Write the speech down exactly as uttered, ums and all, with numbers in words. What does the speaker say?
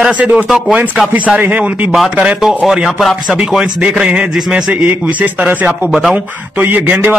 तरह से दोस्तों कॉइन्स काफी सारे हैं उनकी बात करें तो, और यहाँ पर आप सभी कॉइन्स देख रहे हैं, जिसमें से एक विशेष तरह से आपको बताऊं तो ये गेंडे।